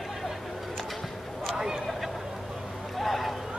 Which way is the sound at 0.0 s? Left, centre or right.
Centre.